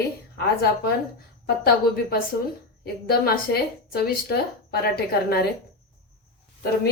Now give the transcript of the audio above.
आज आपण पत्तागोबीपासून एकदम असे चविष्ट पराठे करणार आहेत. तर मी